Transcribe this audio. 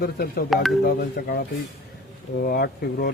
चर्चा होती अजितदादांच्या काळातही 8 फेब्रुवारी.